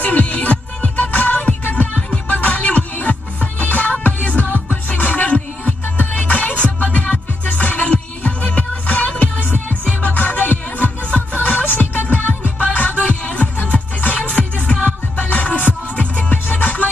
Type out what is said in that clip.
Земли, там, где никогда, никогда не бывали мы. Расписания поездов больше не верны, и который день все подряд ветер северный. Там, где белый снег, с неба падает, там, где солнце луч никогда не порадует. В этом царстве зим среди скал и полярных сов, здесь теперь живет моя.